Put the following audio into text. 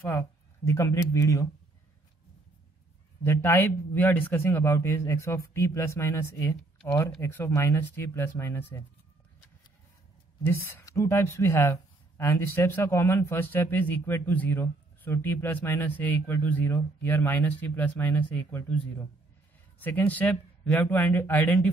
The complete video. The type we are discussing about is x of t plus minus a or x of minus t plus minus a. These two types we have, and the steps are common. First step is equal to 0, so t plus minus a equal to 0, here minus t plus minus a equal to 0. Second step, we have to identify